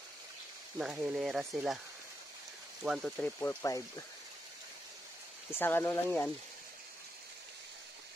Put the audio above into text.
Nakahilera sila. 1, 2, 3, 4, 5. Isang ano lang yan.